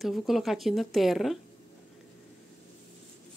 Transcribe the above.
Então, eu vou colocar aqui na terra.